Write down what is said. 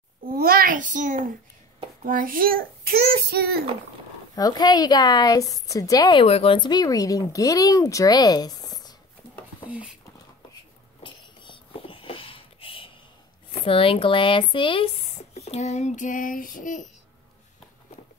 One shoe. One shoe, two shoes. Okay, you guys. Today we're going to be reading Getting Dressed. Sunglasses. Sunglasses.